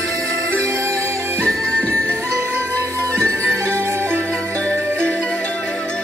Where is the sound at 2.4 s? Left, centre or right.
Right.